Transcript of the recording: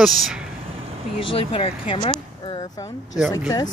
We usually put our camera or our phone just like this.